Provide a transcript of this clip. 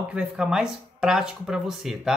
Que vai ficar mais prático para você, tá?